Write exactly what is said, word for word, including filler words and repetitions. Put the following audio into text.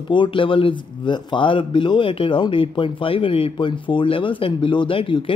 Support level is far below at around eight point five and eight point four levels, and below that you can